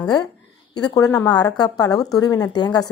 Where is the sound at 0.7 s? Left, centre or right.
Centre.